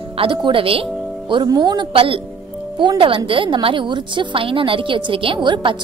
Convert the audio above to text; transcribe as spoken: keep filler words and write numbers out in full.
அது கூடவே ஒரு மூணு பல் பூண்டை வந்து இந்த மாதிரி உரிச்சு ஃபைனாக நறுக்கி வச்சிருக்கேன். ஒரு பச்சை